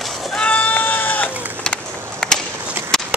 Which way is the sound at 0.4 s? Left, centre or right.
Left.